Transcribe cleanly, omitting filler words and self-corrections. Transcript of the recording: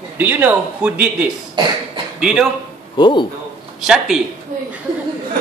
Do you know who did this? Do you know? Who? Shati.